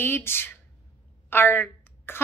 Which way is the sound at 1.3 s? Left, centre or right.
Left.